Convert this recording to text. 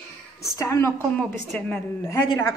قوموا باستعمال هذه.